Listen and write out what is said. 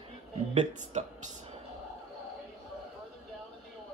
Bit stops.